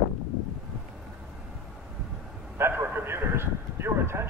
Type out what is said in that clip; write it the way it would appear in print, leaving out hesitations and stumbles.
Metro commuters, your attention.